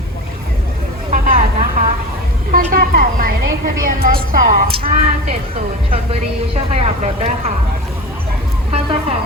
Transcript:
ประกาศนะคะ ท่านเจ้าของหมายเลขทะเบียนรถ 2570ชลบุรีช่วยขยับรถด้วยค่ะ ท่านเจ้าของ